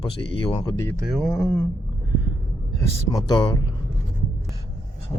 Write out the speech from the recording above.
Tapos iiwan ko dito yung motor. So,